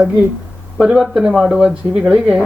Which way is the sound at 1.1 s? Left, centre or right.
Centre.